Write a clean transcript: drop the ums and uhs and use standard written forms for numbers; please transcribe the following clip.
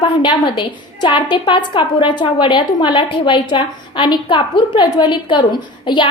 भांड्यामध्ये 4 ते 5 कापुराच्या वड्या तुम्हाला ठेवायच्या आणि कापूर प्रज्वलित करून या.